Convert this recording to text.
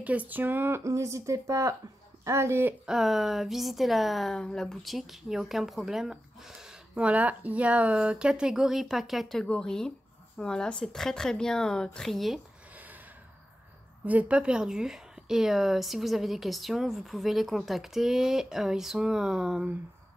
Questions, n'hésitez pas à aller visiter la boutique, il n'y a aucun problème. Voilà, il y a catégorie par catégorie. Voilà, c'est très très bien trié. Vous n'êtes pas perdu. Et si vous avez des questions, vous pouvez les contacter. Ils sont